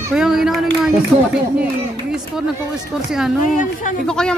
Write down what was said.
Kaya ang inaano nga yung kapatid niya eh. May score, nagko-score si ano. Ikaw kaya.